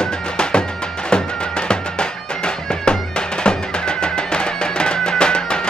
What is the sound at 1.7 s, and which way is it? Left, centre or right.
Music, left.